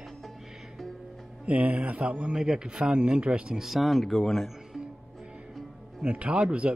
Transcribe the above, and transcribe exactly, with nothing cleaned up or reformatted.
And I thought, well, maybe I could find an interesting sign to go in it. Now, Todd was up.